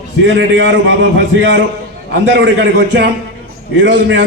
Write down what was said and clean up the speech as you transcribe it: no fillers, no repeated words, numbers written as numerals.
CN Reddy గారు, బాబా ఫసీ గారు అందరూ కూడా ఇక్కడికి వచ్చాం. ఈరోజు మీ